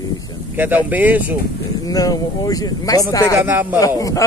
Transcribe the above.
Quer dar um beijo? Não, hoje. Mais tarde. Vamos Pegar na mão.